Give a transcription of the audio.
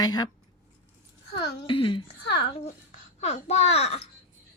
ครับ ของ ของป้า